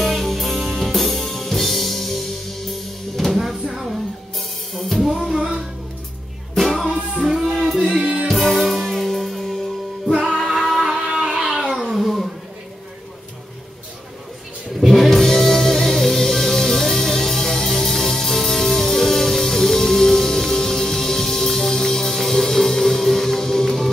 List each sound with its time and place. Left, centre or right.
0.0 s music: centre
7.2 s music: centre
8.0 s music: right
8.4 s music: centre
10.8 s a sound: centre
11.6 s cat: centre
14.8 s music: centre